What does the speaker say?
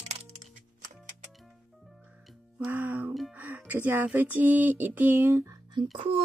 哇哦，这架飞机一定很酷。